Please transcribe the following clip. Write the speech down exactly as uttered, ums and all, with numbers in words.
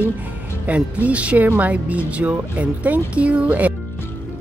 And please share my video and thank you.